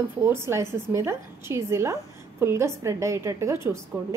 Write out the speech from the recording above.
4 slices మీద cheese ఇలా ఫుల్గా స్ప్రెడ్ అయ్యేటట్టుగా చూసుకోండి.